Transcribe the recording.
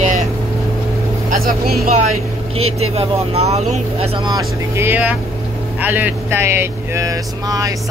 Ez a kombáj 2 éve van nálunk, ez a második éve. Előtte egy Smile.